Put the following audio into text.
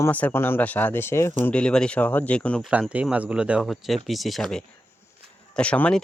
মাছের পোনা আমরা সারা দেশে হোম ডেলিভারি সহ যে কোনো প্রান্তে মাছগুলো দেওয়া হচ্ছে পিস হিসাবে। তাই সম্মানিত।